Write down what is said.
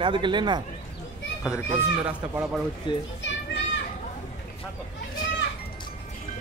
এদেরকে লে না, কত সুন্দর রাস্তা পারাপার হচ্ছে।